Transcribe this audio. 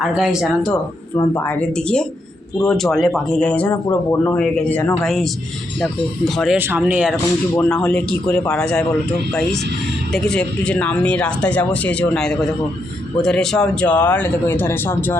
আর guys জানো তো, তোমার বাইরের দিকে পুরো জলে পাকিয়ে গেছে জানো, পুরো বন্যা হয়ে গেছে জানো গাইস। দেখো ঘরের সামনে এরকম কি বন্যা হলে কি করে পারা যায় বলো তো গাইস। দেখেছো একটু যে নামিয়ে রাস্তায় যাবো সে জো নাই। দেখো দেখো ওধারে সব জল, দেখো এধারে সব জল।